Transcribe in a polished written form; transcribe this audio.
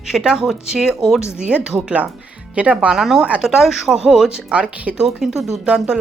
সেটা হচ্ছে ওটস দিয়ে ধোকলা, যেটা বানানো এতটাই সহজ আর খেতেও কিন্তু দুর্দান্ত।